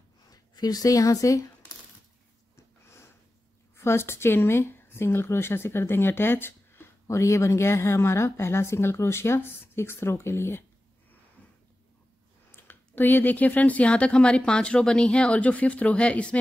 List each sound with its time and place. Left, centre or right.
0.3 s speech: left
2.5 s a sound: left
3.7 s speech: left
7.1 s a woman's voice: left
12.4 s speech: left; by 16.3 s centre